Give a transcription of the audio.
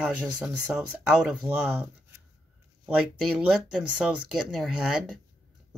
Themselves out of love. Like they let themselves get in their head.